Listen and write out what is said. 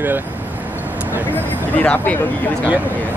Jadi rapi ya kalau gigi lu sekarang. Iya.